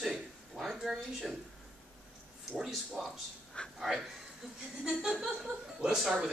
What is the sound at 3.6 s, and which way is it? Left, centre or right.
Speech, centre.